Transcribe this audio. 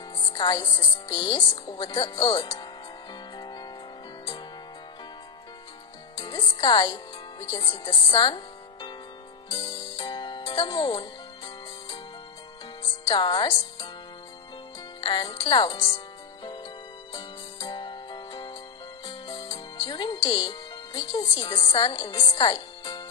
The sky is the space over the earth. In the sky, we can see the sun, the moon, stars and clouds. During day, we can see the sun in the sky.